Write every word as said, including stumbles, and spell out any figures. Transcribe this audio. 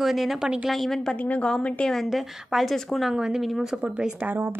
வந்து என்ன பண்ணிக்கலாம், ஈவன் பார்த்திங்கன்னா கவர்மெண்ட்டே வந்து பல்சஸ்க்கும் நாங்கள் வந்து minimum support price தரோம்.